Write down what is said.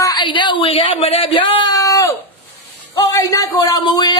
အိမ်ထဲဝင်ခဲ့မလဲဗျို့။ အို အိမ်ထဲကိုတော့မဝင်ရ။